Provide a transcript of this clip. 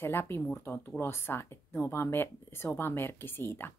Se läpimurto on tulossa, että se on vaan merkki siitä.